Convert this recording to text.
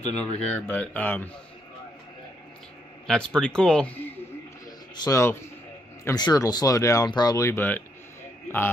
Over here, but that's pretty cool. So I'm sure it'll slow down probably, but.